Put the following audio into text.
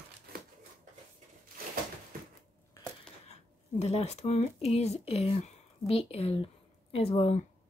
The last one is a BL as well.